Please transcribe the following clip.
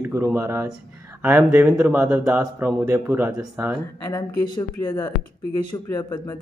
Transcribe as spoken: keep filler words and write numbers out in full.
Guru Maharaj. I am Devendra Madhav Das from Udaipur, Rajasthan. And I'm Keshav Priya, Keshav Priya Padma.